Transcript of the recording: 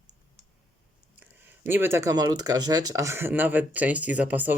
Niby taka malutka rzecz, a nawet części zapasowych.